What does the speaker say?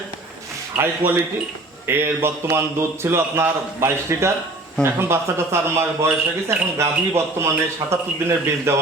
High quality, এর বর্তমান দুধ ছিল আপনার 22 লিটার। এখন বাচ্চাটা 4 মাস বয়স হয়ে গেছে। এখন গাভী বর্তমানে 77 দিনের বীজ দেওয়া।